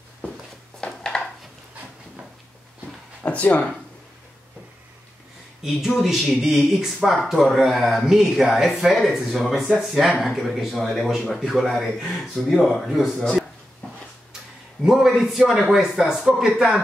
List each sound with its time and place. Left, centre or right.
0.7 s a sound: centre
3.3 s speech: left
5.7 s a man's voice: centre
14.8 s a man's voice: centre